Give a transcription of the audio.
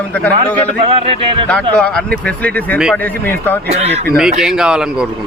దాంట్లో అన్ని ఫెసిలిటీస్ ఏర్పాటు చేసి మేము ఇస్తామని చెప్పింది. మీకేం కావాలని కోరుకుంటున్నారు?